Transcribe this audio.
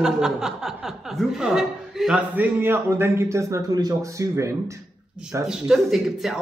Super, das sehen wir. Und dann gibt es natürlich auch Süvent. Das stimmt, den gibt es ja